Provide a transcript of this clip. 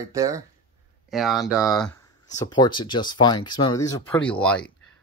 Right there, and supports it just fine. Because remember, these are pretty light.